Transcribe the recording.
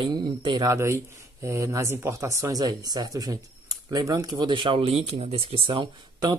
Inteirado aí nas importações aí, certo, gente? Lembrando que vou deixar o link na descrição, tanto